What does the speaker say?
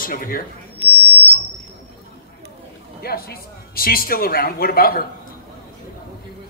Over here. Yeah, she's still around. What about her?